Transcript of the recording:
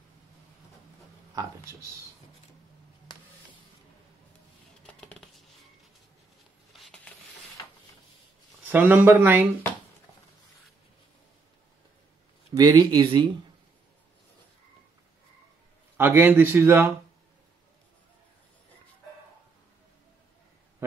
RHS. Sum number 9, very easy. Again, this is a